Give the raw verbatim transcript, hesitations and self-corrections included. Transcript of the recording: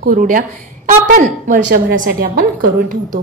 कुरड्या आपण वर्षभरासाठी आपण करून ठेवतो.